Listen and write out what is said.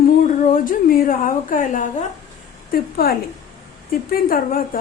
3 రోజు మీరు ఆవకాయలాగా తిప్పాలి. తిప్పిన తర్వాత.